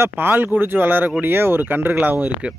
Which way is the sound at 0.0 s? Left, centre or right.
Right.